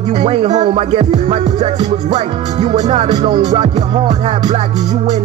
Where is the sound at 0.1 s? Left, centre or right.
Right.